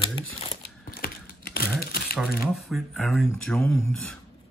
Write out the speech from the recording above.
Guys. All right, starting off with Aaron Jones.